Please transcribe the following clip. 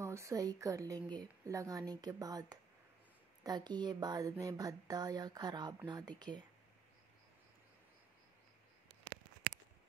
सही कर लेंगे लगाने के बाद, ताकि ये बाद में भद्दा या ख़राब ना दिखे।